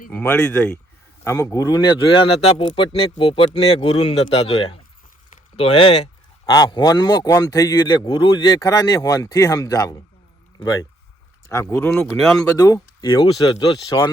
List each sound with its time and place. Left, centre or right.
0.1 s a man's voice: centre
11.4 s a man's voice: centre